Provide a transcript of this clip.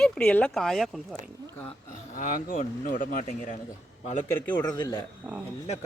இப்படி எல்லாம் காயாக கொண்டு வரீங்க? அங்கே ஒன்றும் விட மாட்டேங்கிறானுங்க, வளர்க்குறக்கே விடுறதில்ல. எல்லாம்.